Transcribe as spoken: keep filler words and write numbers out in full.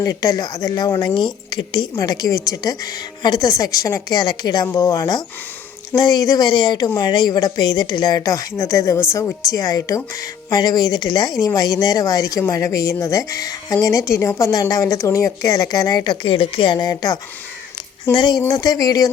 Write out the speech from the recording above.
ഇട്ടല്ലോ, അതെല്ലാം ഉണങ്ങി കിട്ടി മടക്കി വെച്ചിട്ട് അടുത്ത സെക്ഷനൊക്കെ അലക്കിയിടാൻ പോവാണ്. എന്നാൽ ഇതുവരെയായിട്ടും മഴ ഇവിടെ പെയ്തിട്ടില്ല കേട്ടോ. ഇന്നത്തെ ദിവസം ഉച്ചയായിട്ടും മഴ പെയ്തിട്ടില്ല. ഇനി വൈകുന്നേരമായിരിക്കും മഴ പെയ്യുന്നത്. അങ്ങനെ ടിനോപ്പം താണ്ട അവന്റെ തുണിയൊക്കെ അലക്കാനായിട്ടൊക്കെ എടുക്കുകയാണ് കേട്ടോ. അന്നേരം ഇന്നത്തെ വീഡിയോ.